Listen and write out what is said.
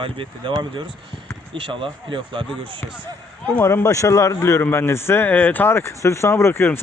Galibiyetle devam ediyoruz. İnşallah playoff'larda görüşeceğiz. Umarım başarılar diliyorum ben de size. Tarık, sözü sana bırakıyorum.